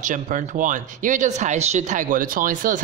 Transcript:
One，因为这才是泰国的创意色彩。